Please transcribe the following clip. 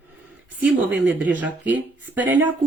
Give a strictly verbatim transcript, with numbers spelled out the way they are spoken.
Всі ловили дрижаки, з переляку.